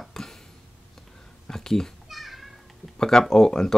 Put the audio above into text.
Aquí. Backup o.